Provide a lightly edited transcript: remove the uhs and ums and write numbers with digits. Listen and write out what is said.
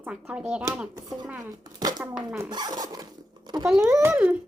จากทาเดราเนี่ยซื้อมาประมูลมา แล้วก็ลืม